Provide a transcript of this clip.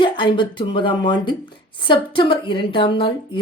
59ஆம் ஆண்டு செப்டம்பர் 2ஆம் நாள்.